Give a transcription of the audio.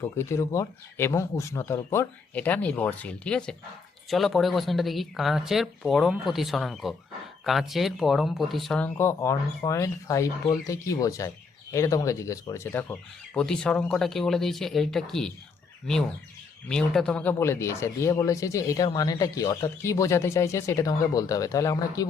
প্রকৃতির উপর এবং উষ্ণতার উপর এটা নির্ভরশীল, ঠিক আছে। চলো পরে কোশ্চেনটা দেখি। কাঁচের পরম প্রতিসরাঙ্ক, কাঁচের পরম প্রতিসরাঙ্ক 1.5 বলতে কি বোঝায়, এটা তোমাকে জিজ্ঞেস করেছে। দেখো প্রতিসরাঙ্কটা কি বলে দিয়েছে, এইটা কি মিউটা তোমাকে বলে দিয়েছে, দিয়ে বলেছে যে এটার মানেটা কি, অর্থাৎ কি বোঝাতে চাইছে সেটা তোমাকে বলতে হবে। তাহলে আমরা কি